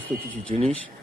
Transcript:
কিছু জিনিস।